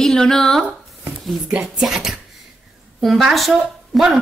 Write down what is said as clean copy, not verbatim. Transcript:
Dillo no? Disgraziata. Un bacio, buono.